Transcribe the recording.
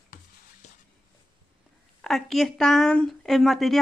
Aquí están el material.